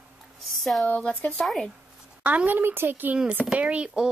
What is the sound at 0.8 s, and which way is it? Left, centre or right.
Speech, left.